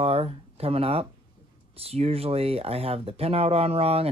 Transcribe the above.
Coming up. It's usually I have the pinout on wrong.